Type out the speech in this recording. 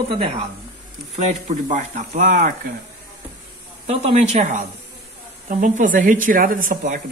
Tá errado. Flat por debaixo da placa, totalmente errado. Então vamos fazer a retirada dessa placa.